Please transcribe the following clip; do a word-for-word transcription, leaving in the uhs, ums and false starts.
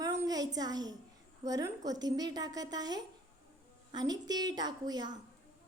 मळून घ्यायचं आहे. वरून कोथिंबीर टाकत आहे आणि तीळ टाकूया.